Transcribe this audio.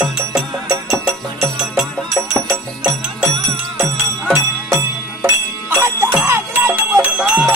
அந்த அகிலாண்ட.